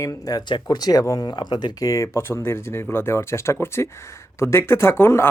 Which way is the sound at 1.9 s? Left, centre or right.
Left.